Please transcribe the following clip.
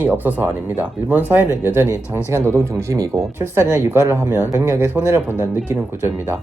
없어서 아닙니다. 일본 사회는 여전히 장시간 노동 중심이고 출산이나 육아를 하면 경력에 손해를 본다는 느끼는 구조입니다.